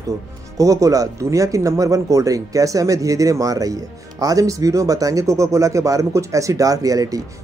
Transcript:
तो Coca Cola दुनिया की number 1 cold drink कैसे हमें धीरे धीरे मार रही है। आज हम इस वीडियो में बताएंगे कोका कोला के बारे में कुछ ऐसी डार्क रियलिटी।